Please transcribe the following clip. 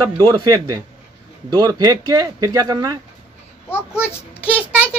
Door फेंक दें, door फेंक के फिर क्या करना है? वो कुछ खींचता।